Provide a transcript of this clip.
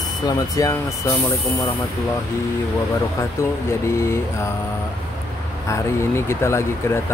Selamat siang, assalamualaikum warahmatullahi wabarakatuh. Jadi hari ini kita lagi kedatangan.